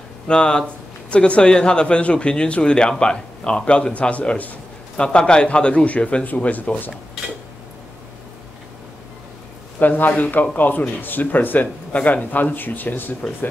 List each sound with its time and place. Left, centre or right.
0.3 s a man's voice: centre
9.8 s speech: left